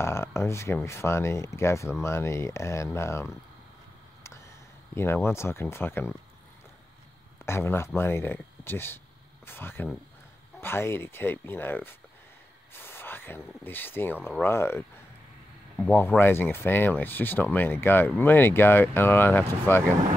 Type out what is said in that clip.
I'm just going to be funny, go for the money, and, you know, once I can fucking have enough money to just fucking pay to keep, you know, fucking this thing on the road while raising a family. It's just not me and a goat. Me and a goat, and I don't have to fucking